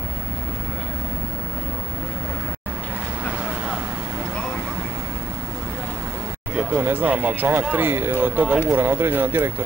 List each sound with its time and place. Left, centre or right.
6.7 s speech: right